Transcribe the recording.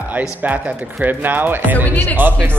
Ice bath at the crib now, and it is up and